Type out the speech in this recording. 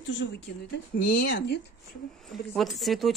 Тоже выкинуть, да? Нет. Нет? Вот цветочек.